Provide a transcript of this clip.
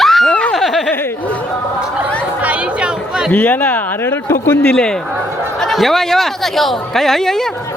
बियाला आरड ठोकून दिले. येवा येवा, काय हय हय.